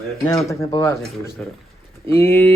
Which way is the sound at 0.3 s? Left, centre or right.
Centre.